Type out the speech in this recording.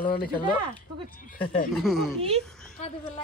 খেলো।